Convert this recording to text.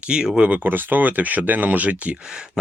Які ви використовуєте в щоденному житті.